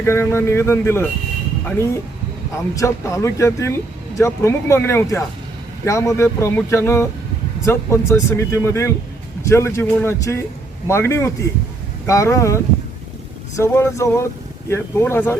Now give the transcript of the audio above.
अधिकाऱ्यांना निवेदन दिलं आणि आमच्या तालुक्यातील ज्या प्रमुख मागण्या होत्या त्यामध्ये प्रामुख्यानं जत पंचायत समितीमधील जलजीवनाची मागणी होती. कारण जवळजवळ 2000.